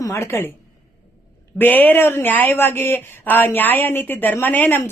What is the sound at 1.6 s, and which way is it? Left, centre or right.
Speech, left.